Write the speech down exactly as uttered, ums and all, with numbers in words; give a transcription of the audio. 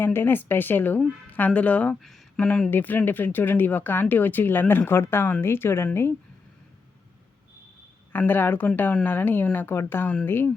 అంటేనే స్పెషల్. అందులో మనం డిఫరెంట్ డిఫరెంట్ చూడండి, ఒక ఆంటీ వచ్చి వీళ్ళందరిని కొడతా ఉంది చూడండి. అందరు ఆడుకుంటా ఉన్నారని ఈమె కొడతా ఉంది.